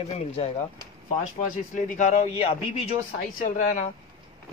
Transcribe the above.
भी मिल जाएगा। Fast fast इसलिए दिखा रहा हूँ, ये अभी भी जो साइज चल रहा है ना।